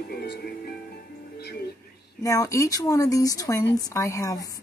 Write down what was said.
Now each one of these twins I have